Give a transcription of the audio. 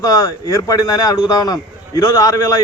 ఏర్పడిందని అడుగుతా ఉన్నాం. ఈరోజు 6,000.